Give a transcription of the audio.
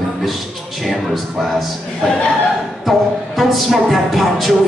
In Miss Chandler's class. Like, don't smoke that pot, Joey.